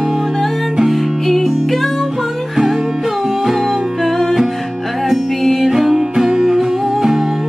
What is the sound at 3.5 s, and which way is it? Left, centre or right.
Music, centre.